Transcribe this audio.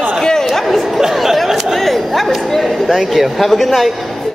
Good. That was good. That was good. That was good. Thank you. Have a good night.